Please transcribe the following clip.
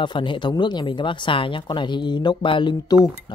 Phần hệ thống nước nhà mình các bác xài nhá. Con này thì inox 302.